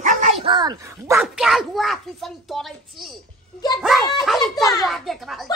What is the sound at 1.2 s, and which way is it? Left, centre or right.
A child's voice, centre.